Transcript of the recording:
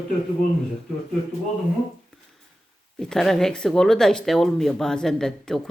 Dörtlük olmayacak. Dört dörtlük oldu mu? Bir taraf eksik olur da işte olmuyor bazen de.